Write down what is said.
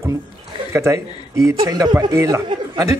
Kuno tikati hai, tichaenda paEla, handiti?